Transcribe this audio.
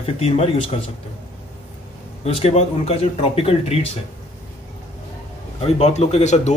फिर 3 बार यूज़ कर सकते हो। फिर उसके बाद उनका जो ट्रॉपिकल ट्रीट्स है, अभी बहुत लोग के कैसा 2